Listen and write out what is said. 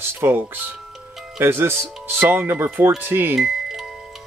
Folks, as this song number 14.